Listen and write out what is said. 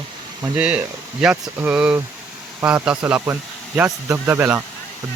म्हणजे याच पाहत असाल आपण याच धबधब्याला.